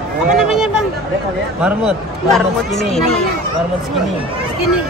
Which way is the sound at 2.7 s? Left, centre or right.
Centre.